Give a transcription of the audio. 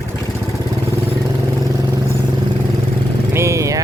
นี่ฮะ